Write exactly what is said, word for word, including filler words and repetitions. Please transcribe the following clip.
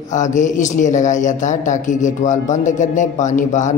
आगे इसलिए लगाया जाता है ताकि गेट वाल बंद कर दें, पानी बाहर।